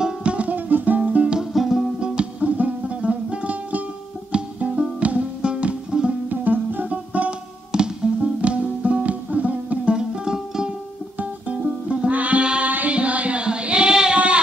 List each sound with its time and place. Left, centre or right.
0.2 s music: right
0.5 s music: right
1.4 s music: centre
2.0 s music: right
2.4 s music: right
6.2 s music: right
6.9 s music: right
7.7 s music: centre
8.4 s music: right
9.9 s music: centre
11.1 s music: right
12.1 s music: right
12.6 s child singing: right